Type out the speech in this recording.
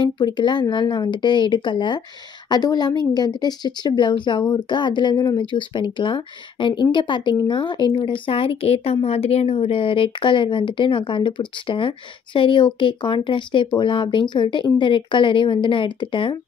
பிடிக்கல, அதனால நான் வந்துட்டு எடுக்கலை. அதுவும் இல்லாமல் இங்கே வந்துட்டு ஸ்டிச்டு ப்ளவுஸாகவும் இருக்குது, அதுலேருந்து நம்ம சூஸ் பண்ணிக்கலாம். அண்ட் இங்கே பார்த்தீங்கன்னா என்னோடய சாரீக்கு ஏற்ற மாதிரியான ஒரு ரெட் கலர் வந்துட்டு நான் கண்டுபிடிச்சிட்டேன். சரி ஓகே கான்ட்ராஸ்டே போகலாம் அப்படின்னு சொல்லிட்டு இந்த ரெட் கலரே வந்து நான் எடுத்துட்டேன்.